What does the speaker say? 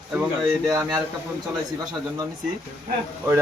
এবং এটা আমি আরেকটা ফোন চালাইছি, বাসার জন্য নিছি। ওইটা।